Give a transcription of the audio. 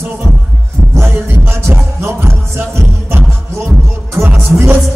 While the chat no answer him back, no good cross ways.